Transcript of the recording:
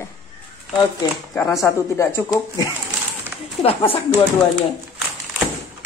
Oke, karena satu tidak cukup, kita masak dua-duanya.